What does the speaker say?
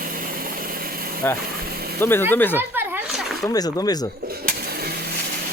ಹಾಂ, ತುಂಬಿಸು ತುಂಬಿಸು ತುಂಬಿಸು ತುಂಬಿಸು.